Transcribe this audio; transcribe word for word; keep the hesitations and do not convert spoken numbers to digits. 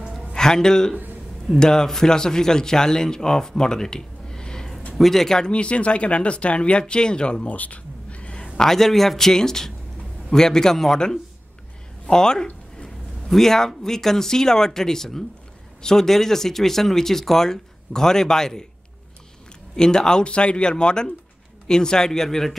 Handle the philosophical challenge of modernity? With the academicians, I can understand we have changed almost. Either we have changed, we have become modern, or we have we conceal our tradition. So there is a situation which is called ghore baire. In the outside we are modern, inside we are very